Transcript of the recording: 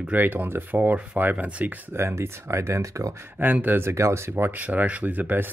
Great on the 4, 5 and 6, and it's identical. And the Galaxy Watches are actually the best.